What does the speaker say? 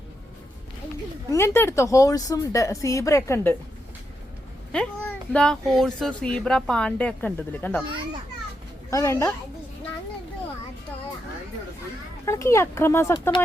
ഇങ്ങനത്തെ എടുത്തോ, ഹോഴ്സും സീബ്രയൊക്കെ ഉണ്ട്. എന്താ ഹോഴ്സ്, സീബ്ര, പാണ്ടയൊക്കെ ഉണ്ട് ഇതില്, കണ്ടോ? അത് വേണ്ട. അനക്ക് ഈ അക്രമാസക്തമായ.